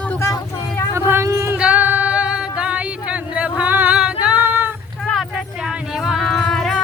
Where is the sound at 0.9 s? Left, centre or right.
Right.